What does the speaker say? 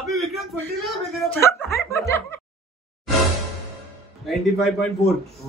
अभी विक्रम 95.4।